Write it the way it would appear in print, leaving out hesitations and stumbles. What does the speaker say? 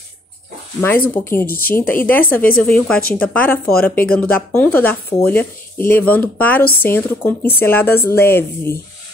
Mais um pouquinho de tinta e dessa vez eu venho com a tinta para fora, pegando da ponta da folha e levando para o centro com pinceladas leves.